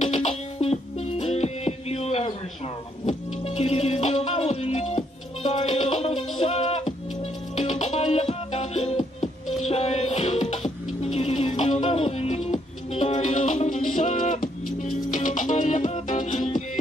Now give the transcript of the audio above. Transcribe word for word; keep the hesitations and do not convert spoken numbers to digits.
Give you everything. Give you I wouldn't. Are you so you my love? Give you I wouldn't. Are you so you my love?